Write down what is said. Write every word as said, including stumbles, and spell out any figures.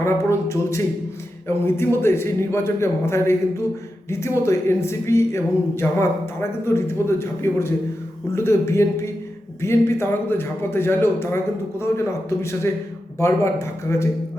টানাপোড়েন চলছেই এবং ইতিমধ্যে সেই নির্বাচনকে মাথায় রেখে কিন্তু রীতিমতো এনসিপি এবং জামাত তারা কিন্তু রীতিমতো ঝাঁপিয়ে পড়েছে। উল্টো দিকে বিএনপি বিএনপি তারা কিন্তু ঝাঁপাতে চাইলেও তারা কিন্তু কোথাও যেন আত্মবিশ্বাসে বারবার ধাক্কা খাচ্ছে।